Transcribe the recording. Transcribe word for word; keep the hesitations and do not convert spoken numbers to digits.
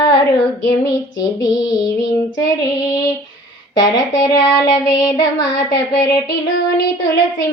ఆరోగ్యమిచ్చి దీవించరే. తరతరాల వేదమాత పెరటిలోని తులసి.